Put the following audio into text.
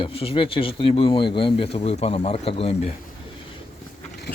Przecież wiecie, że to nie były moje gołębie, to były pana Marka gołębie.